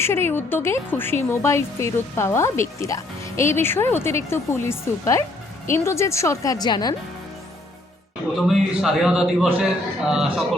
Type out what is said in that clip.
এই উদ্যোগে খুশি মোবাইল ফেরত পাওয়া ব্যক্তিরা। এই বিষয়ে অতিরিক্ত পুলিশ সুপার ইন্দ্রজিৎ সরকার জানান, প্রথমেই স্বাধীনতা দিবসে সকল